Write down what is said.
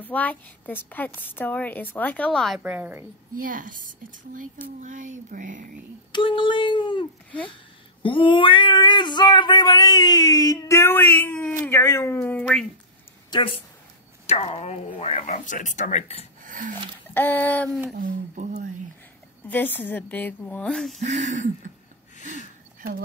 Why this pet store is like a library. Yes, it's like a library. Bling-a-ling! Huh? Where is everybody doing? I just, oh, I have an upset stomach. Oh boy. This is a big one. Hello.